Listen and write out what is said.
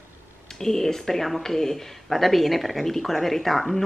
E speriamo che vada bene, perché vi dico la verità,